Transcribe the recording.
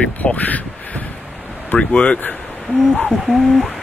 Posh brickwork. Ooh-hoo-hoo.